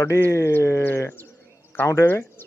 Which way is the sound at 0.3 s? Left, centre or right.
Left.